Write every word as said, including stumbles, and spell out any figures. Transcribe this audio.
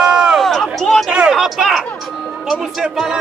Tá foda, né, rapá? Vamos separar.